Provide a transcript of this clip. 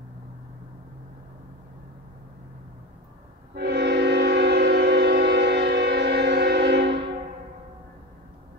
(no speech)